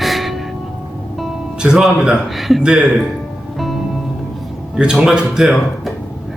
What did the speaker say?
죄송합니다. 근데 이거 정말 좋대요.